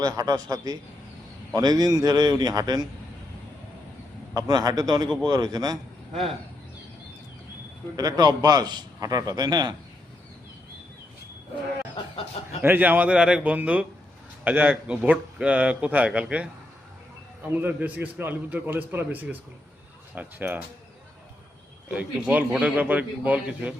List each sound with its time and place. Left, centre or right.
0.0 s a man's voice: right
4.4 s a man's voice: right
7.9 s a man's voice: right
12.6 s a man's voice: right
17.5 s a man's voice: right
21.8 s a man's voice: centre